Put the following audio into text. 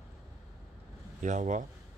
Yawa.